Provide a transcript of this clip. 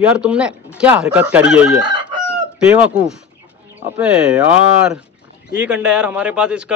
यार तुमने क्या हरकत करी है ये बेवकूफ़। अबे यार एक अंडा यार हमारे पास इसका।